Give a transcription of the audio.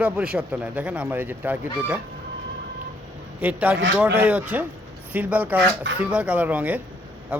পুরোপুরি সত্য নয়। দেখেন আমার এই যে টার্কি দুটা, এই টার্কি দোয়াটাই হচ্ছে সিলভার কালার রঙের।